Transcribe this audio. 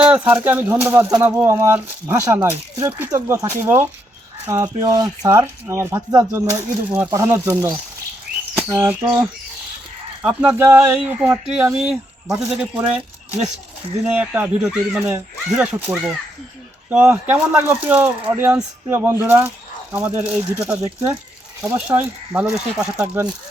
স্যারকে আমি ধন্যবাদ জানাবো, আমার ভাষা নাই, চিরকৃতজ্ঞ থাকিব প্রিয় স্যার আমার ভাতিজার জন্য ঈদ উপহার পাঠানোর জন্য। তো আপনার যা এই উপহারটি আমি ভাতিজাকে পরে নেক্সট দিনে একটা ভিডিও তৈরি মানে ভিডিও শ্যুট করব। তো কেমন লাগলো প্রিয় অডিয়েন্স, প্রিয় বন্ধুরা আমাদের এই ভিডিওটা দেখতে? অবশ্যই ভালোবেসে পাশে থাকবেন।